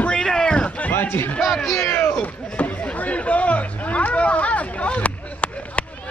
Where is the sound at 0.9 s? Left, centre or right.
Left.